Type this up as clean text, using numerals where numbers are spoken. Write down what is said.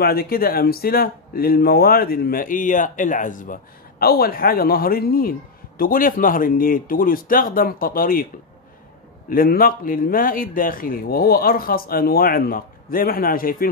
بعد كده أمثلة للموارد المائية العذبة. أول حاجة نهر النيل. تقول إيه في نهر النيل؟ تقول يستخدم كطريق للنقل المائي الداخلي، وهو أرخص أنواع النقل، زي ما إحنا شايفين.